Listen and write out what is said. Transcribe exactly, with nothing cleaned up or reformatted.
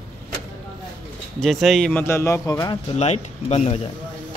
जैसे ही मतलब लॉक होगा तो लाइट बंद हो जाएगा।